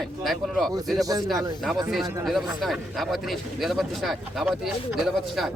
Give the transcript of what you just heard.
নাই 15, 2025 নাই, না 25, 2025 নাই, না 35, 2035 নাই, না 35, 2035 নাই।